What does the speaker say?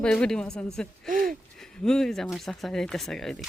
বুড়ি মাছ আনছে। ওই যে আমার চাচা যাইতেছে ওইদিকে।